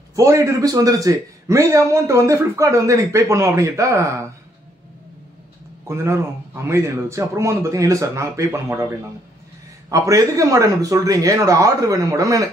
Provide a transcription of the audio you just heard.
480 rupees வந்துருச்சு, மீதி amount வந்து பிளிப்கார்ட் வந்து எனக்கு பே பண்ணுவோம் அப்படின்னு கேட்டா கொஞ்ச நேரம் அமைதி நிலவுச்சு. அப்புறமா வந்து பாத்தீங்கன்னா, இல்ல சார் நாங்க பே பண்ண மாட்டோம் அப்படின்னாங்க. அப்புறம் எதுக்கு மேடம் இப்படி சொல்றீங்க, என்னோட ஆர்டர் வேணும் மேடம்.